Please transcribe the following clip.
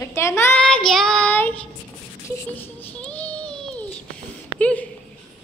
Time आ गया।